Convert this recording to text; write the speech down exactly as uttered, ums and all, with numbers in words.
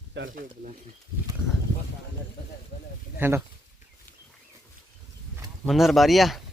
Hello Manhar Bariya.